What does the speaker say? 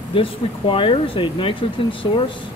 This requires a nitrogen source.